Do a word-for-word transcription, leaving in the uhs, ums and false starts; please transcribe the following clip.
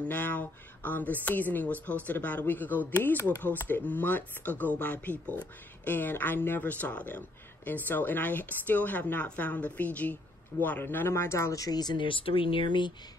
Now. Um, the seasoning was posted about a week ago. These were posted months ago by people, and I never saw them. And so, and I still have not found the Fiji water. None of my Dollar Trees, and there's three near me.